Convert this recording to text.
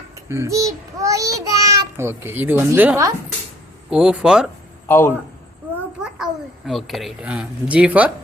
G for rat. Okay, இது வந்து O for owl. O for owl. Okay, right. G for?